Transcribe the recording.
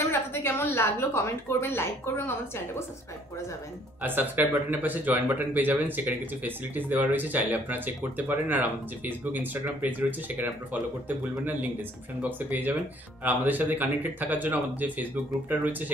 আপনাদের কেমন লাগলো কমেন্ট করবেন, লাইক করবেন এবং আমাদের চ্যানেলটাকে সাবস্ক্রাইব করে যাবেন। আর সাবস্ক্রাইব বাটনের পাশে জয়েন বাটন পেয়ে যাবেন, সেখানে কিছু ফেসিলিটিস দেওয়া রয়েছে, চাইলে আপনারা চেক করতে পারেন। আর আমাদের যে Facebook Instagram page রয়েছে সেখানে আপনারা ফলো করতে ভুলবেন না, লিঙ্ক ডিসক্রিপশন বক্সে পেয়ে যাবেন। আর আমাদের সাথে কানেক্টেড থাকার জন্য আমাদের যে ফেসবুক গ্রুপটা রয়েছে।